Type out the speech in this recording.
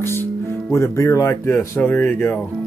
with a beer like this. So there you go.